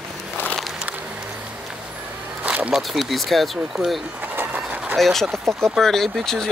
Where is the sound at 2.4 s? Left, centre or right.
Right.